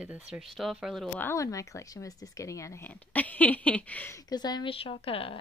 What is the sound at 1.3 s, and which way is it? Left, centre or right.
Speech, left.